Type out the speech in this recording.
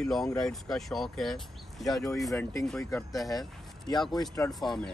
Long rides का शौक़ है या जो इवेंटिंग कोई करता है या कोई स्टड फार्म है।